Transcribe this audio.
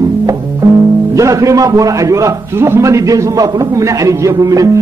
Jala sirima bɔra a jɔra soso sunba ni den sunba kulu kun minɛ ani diɲɛ kun minɛ.